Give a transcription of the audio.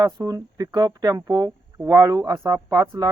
असून pickup, tempo, वाळू असा 5 लाख.